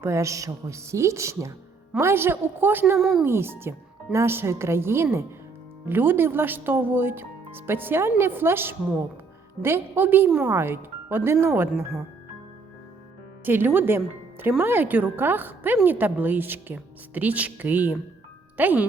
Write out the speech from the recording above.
1 січня майже у кожному місті нашої країни люди влаштовують спеціальний флешмоб, де обіймають один одного. Ці люди тримають у руках певні таблички, стрічки та